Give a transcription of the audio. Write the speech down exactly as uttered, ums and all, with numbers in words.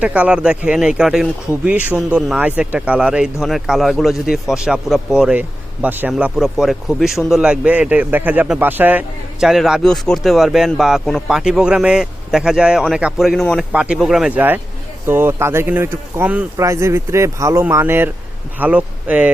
একটা কালার দেখেন, এই কালারটা কিন্তু খুবই সুন্দর, নাইস একটা কালার। এই ধরনের কালারগুলো যদি ফসা পুরো পরে বা শ্যামলা পুরো পরে খুবই সুন্দর লাগবে। এটা দেখা যায় আপনার বাসায় চাইলে রাব ইউজ করতে পারবেন বা কোনো পার্টি প্রোগ্রামে দেখা যায় অনেক আপুরা কিন্তু অনেক পার্টি প্রোগ্রামে যায়, তো তাদের কিন্তু একটু কম প্রাইসের ভিতরে ভালো মানের ভালো।